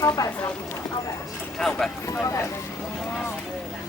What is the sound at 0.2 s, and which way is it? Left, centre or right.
Speech, left.